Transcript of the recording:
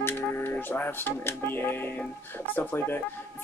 I have some NBA and stuff like that.